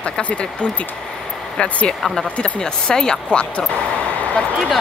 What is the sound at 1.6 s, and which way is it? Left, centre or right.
Speech, left.